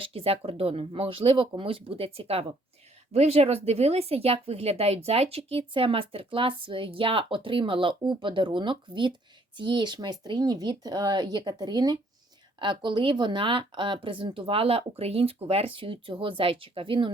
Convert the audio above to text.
За кордоном. Можливо, комусь буде цікаво. Ви вже роздивилися, як виглядають зайчики. Це майстер-клас я отримала у подарунок від цієї ж майстрині, від Єкатерини, коли вона презентувала українську версію цього зайчика. Він у